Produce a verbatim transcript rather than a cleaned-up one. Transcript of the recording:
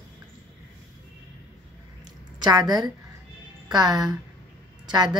चादर का चादर।